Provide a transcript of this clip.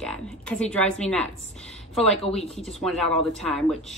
Again, because he drives me nuts. For like a week, he just wanted out all the time, which